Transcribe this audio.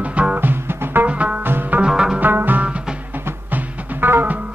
(no speech)